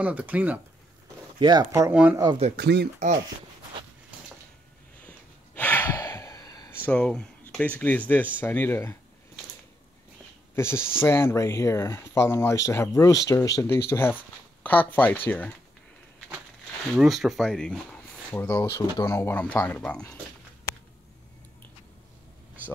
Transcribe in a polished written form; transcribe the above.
Of the cleanup. Yeah, part one of the cleanup. So basically it's this. This is sand right here. Father-in-law used to have roosters and they used to have cockfights here. Rooster fighting, for those who don't know what I'm talking about. So.